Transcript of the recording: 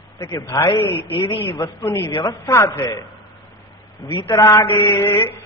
તો કે ભાઈ, એવી વસ્તુની વ્યવસ્થા છે. વીતરાગે.